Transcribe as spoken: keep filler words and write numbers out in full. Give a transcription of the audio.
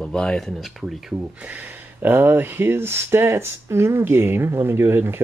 Leviathan is pretty cool. Uh, his stats in-game, let me go ahead and